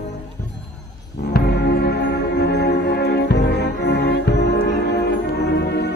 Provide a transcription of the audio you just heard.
(no speech)